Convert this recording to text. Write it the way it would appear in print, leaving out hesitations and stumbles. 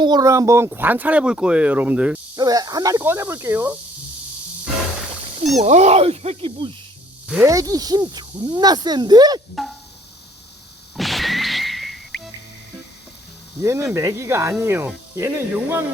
거를 한번 관찰해 볼 거예요, 여러분들. 한 마리 꺼내 볼게요. 우와, 이 새끼 뭐 씨. 메기 힘 존나 센데? 얘는 메기가 아니에요. 얘는 용왕.